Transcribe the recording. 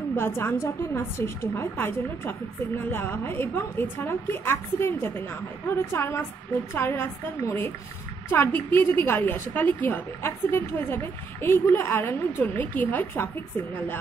বা যানজটের না সৃষ্টি হয়, তাই জন্য ট্রাফিক সিগন্যাল দেওয়া হয়। এবং এছাড়াও কি অ্যাক্সিডেন্ট যাতে না হয়, ধরো চার রাস্তার মোড়ে চারদিক দিয়ে যদি গাড়ি আসে তাহলে কি হবে, অ্যাক্সিডেন্ট হয়ে যাবে। এইগুলো এড়ানোর জন্যই কি হয়, ট্রাফিক সিগন্যাল দেওয়া।